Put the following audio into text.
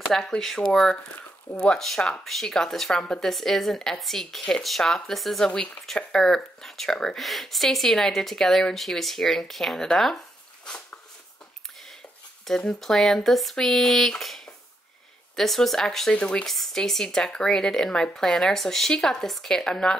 Exactly sure what shop she got this from, but this is an Etsy kit shop. This is a week, Stacy and I did together when she was here in Canada. Didn't plan this week. This was actually the week Stacy decorated in my planner, so she got this kit. I'm not